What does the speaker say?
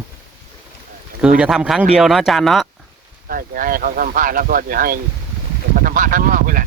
คือจะทำครั้งเดียวเนาะอาจารย์เนาะ ใช่จะให้เขาสัมภาษณ์แล้วก็จะให้ มาสัมภาษณ์ข้างนอกไปแหละ